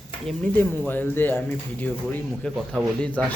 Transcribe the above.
এমনিতে মোবাইল দিয়ে আমি ভিডিও করি, মুখে কথা বলি, জাস্ট।